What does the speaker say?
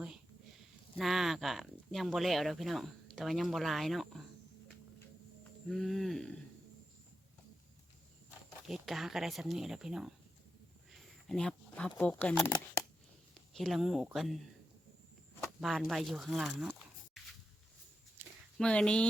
หน้ากะยังบ่แล้วดอกพี่น้องแต่ว่ายังบ่หลายเนาะ เฮ็ดกะหาก็ได้สำนี้แหล้วพี่น้อง อันนี้ครับเฮาปกกัน เฮ็ดละงูกัน บานไว้อยู่ข้างล่างเนาะ มื้อนี